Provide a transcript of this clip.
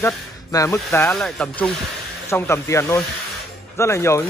Chất mà mức giá lại tầm trung trong tầm tiền thôi. Rất là nhiều.